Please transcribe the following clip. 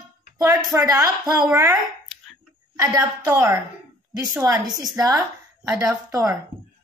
Port for the power adapter. This one, this is the adapter.